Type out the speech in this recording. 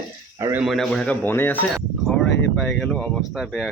আৰু এই মইনা বঢ়িয়াকৈ বনাই আছে। ঘৰ আহি পাই গ'লোঁ, অৱস্থা বেয়া।